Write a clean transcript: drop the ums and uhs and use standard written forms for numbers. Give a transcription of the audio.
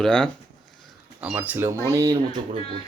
আমার ছেলে মনের মতো করে পড়ছে।